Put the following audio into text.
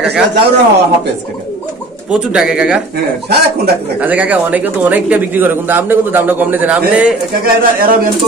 কাকা? জাউরা হাফেজ কাকা। প্রচুর টাকা কাকা। হ্যাঁ, সারাক্ষণ ডাকতে থাকে। আচ্ছা কাকা, অনেকে তো অনেকটা বিক্রি করে, কিন্তু আপনি কিন্তু দামটা কম নিতেন আপনি। কাকা, এরা।